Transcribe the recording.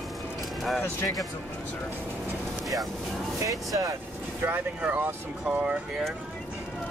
Because Jacob's a loser. Yeah. Kate's driving her awesome car here.